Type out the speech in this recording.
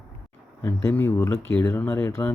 అంటే మీ ఊర్లో కేడీలు ఉన్నారు ఏట్రా?